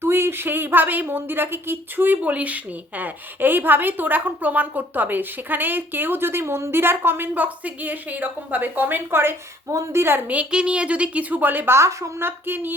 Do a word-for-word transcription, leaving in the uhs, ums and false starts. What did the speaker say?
তুই সেইভাবেই মন্দিরাকে কিচ্ছুই বলিসনি। হ্যাঁ, এইভাবেই তোর এখন প্রমাণ করতে হবে। সেখানে কেউ যদি মন্দিরার কমেন্ট বক্সে গিয়ে সেই রকমভাবে কমেন্ট করে, মন্দিরার মেয়েকে নিয়ে যদি কিছু বলে বা সোমনাথকে নিয়ে।